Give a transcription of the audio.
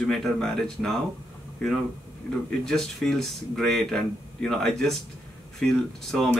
Consummate our marriage now, it just feels great, and I just feel so amazing.